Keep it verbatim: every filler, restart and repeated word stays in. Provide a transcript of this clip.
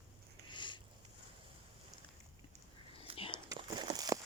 Yeah.